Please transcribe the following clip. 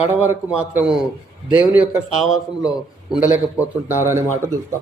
కడ వరకు మాత్రము దేవుని యొక్క సావాసంలో ఉండలేకపోతుంటున్నారు అనే మాట చూస్తాం.